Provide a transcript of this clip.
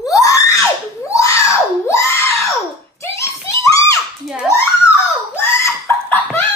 What? Whoa! Whoa! Did you see that? Yeah. Whoa! Whoa!